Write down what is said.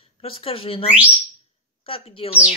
Расскажи нам, как делают.